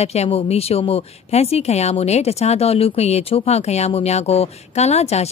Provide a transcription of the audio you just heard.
တ်ဖြတ်မှု၊ မီးရှို့မှု၊ ဖမ်းဆီးခံရမှုနဲ့ တခြားသောလူ့အခွင့်အရေးချိုးဖောက်ခံရမှုများကို ကာလကြာ